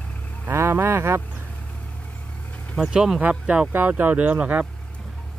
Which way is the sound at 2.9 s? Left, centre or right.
Centre.